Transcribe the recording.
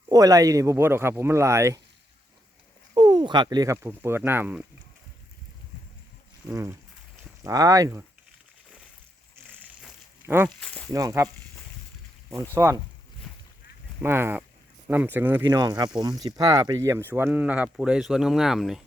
โอ้ยไล่อยู่นี่บ่เบิดหรอกครับ ผมมันหลาย โอ้คักเลยครับ ผมเปิดน้ำ หลาย เอาพี่น้องครับ ออนซ่อน มานำเสนอพี่น้องครับ ผมสิพาไปเยี่ยมสวนนะครับ ผู้ใดสวนงามๆนี่